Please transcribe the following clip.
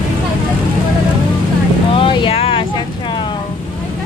Oh yeah, Central.